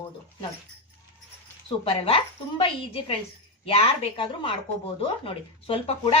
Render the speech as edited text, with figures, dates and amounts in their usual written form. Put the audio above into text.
ನೋಡಿ, ಸೂಪರ್ ಅಲ್ವಾ? ತುಂಬಾ ಈಜಿ ಫ್ರೆಂಡ್ಸ್, ಯಾರು ಬೇಕಾದ್ರೂ ಮಾಡ್ಕೋಬಹುದು. ನೋಡಿ, ಸ್ವಲ್ಪ ಕೂಡ.